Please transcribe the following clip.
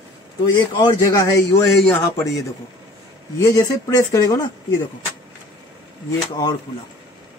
तो एक और जगह है, ये है यहाँ पर, ये देखो, ये जैसे प्रेस करेगा ना, ये देखो ये एक और खुला।